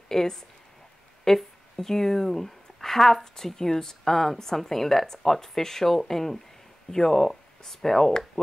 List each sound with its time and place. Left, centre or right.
0.1 s speech: centre